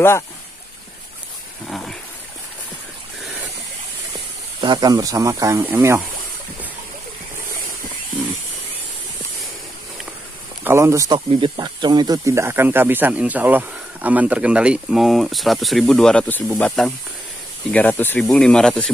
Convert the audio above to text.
Nah, kita akan bersama Kang Emil. Kalau untuk stok bibit pakchong itu tidak akan kehabisan, insya Allah aman terkendali. Mau 100.000, 200.000 batang, 300.000, 500.000.